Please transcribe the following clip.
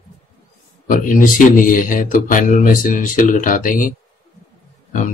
और इनिशियल ये है, तो फाइनल में से इनिशियल घटा देंगे हम।